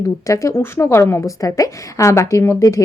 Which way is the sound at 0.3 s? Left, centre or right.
Left.